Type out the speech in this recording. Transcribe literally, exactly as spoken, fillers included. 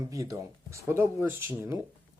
Відео. Сподобалось чи ні? Ну,